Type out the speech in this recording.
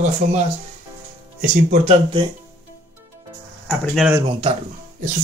Rafo más, es importante aprender a desmontarlo. Eso.